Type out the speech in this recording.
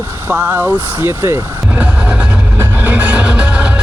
पाऊस येतोय.